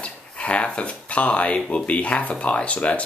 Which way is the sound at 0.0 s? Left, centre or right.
Left.